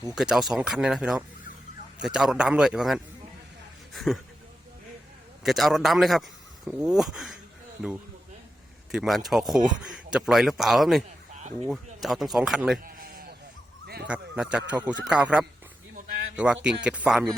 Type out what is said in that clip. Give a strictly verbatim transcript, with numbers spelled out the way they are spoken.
โอ้แกจะเอาสองคันเลยนะพี่น้อง แกจะเอารถดำด้วยว่างั้น แกจะเอารถดำเลยครับโอ้ ดู ทีมงานชอโคจะปล่อยหรือเปล่าครับนี่โอ้จะเอาทั้งสองคันเลย นะครับนาจักรชอโคสิบเก้าครับ หรือว่ากิ่งเกตฟาร์มอยู่